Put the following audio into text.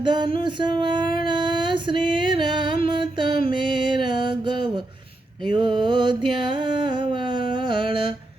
ધનુષવાળા શ્રી રામ તમે રાઘવ અયોધ્યાવાળા.